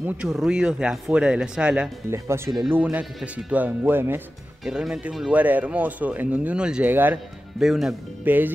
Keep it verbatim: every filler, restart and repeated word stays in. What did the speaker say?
Muchos ruidos de afuera de la sala, el espacio La Luna, que está situado en Güemes, y realmente es un lugar hermoso en donde uno al llegar ve una bellísima.